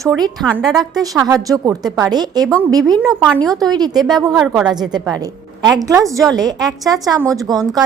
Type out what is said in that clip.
শরীর ঠান্ডা রাখতে সাহায্য করতে পারে এবং বিভিন্ন পানীয় তৈরিতে ব্যবহার করা যেতে পারে। এক গ্লাস জলে 1 চা চামচ।